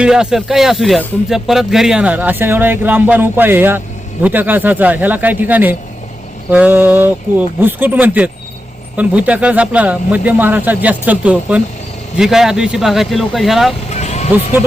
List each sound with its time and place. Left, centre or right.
0.0 s speech: centre
13.9 s vehicle: left